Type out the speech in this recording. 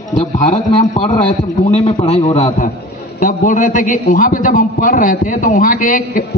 जब भारत में हम पढ़ रहे थे, पुणे में पढ़ाई हो रहा था, तब बोल रहे थे कि वहाँ पे जब हम पढ़ रहे थे तो वहाँ के एक